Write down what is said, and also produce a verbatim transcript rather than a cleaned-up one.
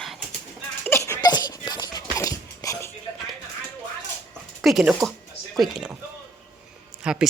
Dali, dali, dali, dali. Kuy, Ginoo ko. Kuy, Ginoo. Happy.